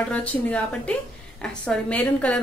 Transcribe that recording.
వచ్చింది కాబట్టి, sorry maroon colour.